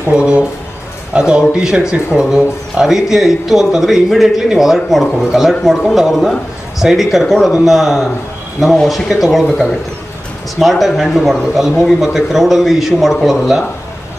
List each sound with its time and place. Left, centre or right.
0.1 s speech: centre